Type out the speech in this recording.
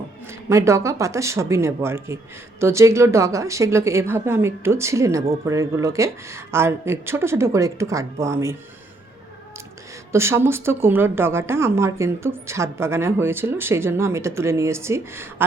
মানে ডগা পাতা সবই নেব আর কি। তো যেগুলো ডগা সেগুলোকে এভাবে আমি একটু ছিলে নেব উপরেরগুলোকে, আর ছোটো ছোটো করে একটু কাটবো আমি। তো সমস্ত কুমড়োর ডগাটা আমার কিন্তু ছাদ বাগানে হয়েছিল, সেই জন্য আমি এটা তুলে নিয়ে এসেছি। আর